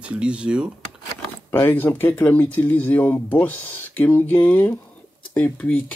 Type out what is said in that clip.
Itilize yo. Pa egzanp, kèk lè m itilize yon bòs ke m genyen, epi.